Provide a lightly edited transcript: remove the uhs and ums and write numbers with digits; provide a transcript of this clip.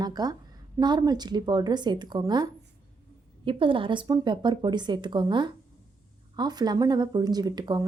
Normal chilli பவுடரை சேர்த்துக்கோங்க. இப்போ இதில் அரை ஸ்பூன் பெப்பர் பொடி சேர்த்துக்கோங்க. ஆஃப் லெமனவை புழிஞ்சு விட்டுக்கோங்க.